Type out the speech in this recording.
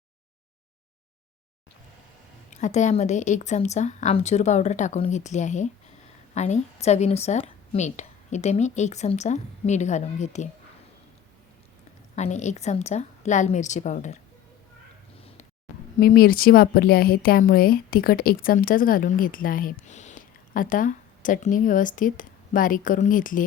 आता यामध्ये 1 चमचा आमचूर पावडर टाकून घेतली आहे आणि चवीनुसार मीठ. इथे मी 1 चमचा मीठ घालून घेते आणि 1 चमचा लाल मिरची पावडर. मी मिरची वापरली आहे त्यामुळे तिखट 1 चमचाच घालून घेतला आहे. आता चटणी व्यवस्थित बारीक करून घेतली.